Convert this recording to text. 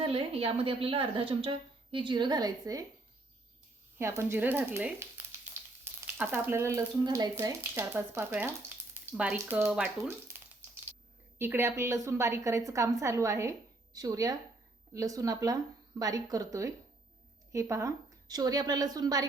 झालंय. यामध्ये आपल्याला अर्धा चमचा हे जिरं घालायचं आहे. हे आपण जिरं घातलंय. आता आपल्याला लसूण घालायचं आहे, 4-5 पाकळ्या बारीक वाटून. इकडे आपलं लसूण बारीक करायचं काम चालू आहे. शौर्या लसूण आपला बारीक करतोय. हे पहा, शौर्य आपला लसूण बारीक.